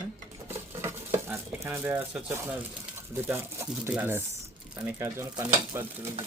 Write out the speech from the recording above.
আর এখানে দেওয়া আছে হচ্ছে আপনার দুটা গ্লাস, পানি খাওয়ার জন্য, পানির পাত্র।